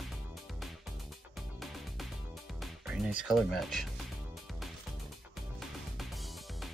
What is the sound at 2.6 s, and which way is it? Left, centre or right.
Music, centre.